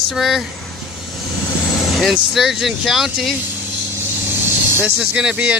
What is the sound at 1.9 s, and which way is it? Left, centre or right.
Speech, centre.